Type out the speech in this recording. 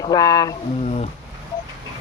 ว่า เออ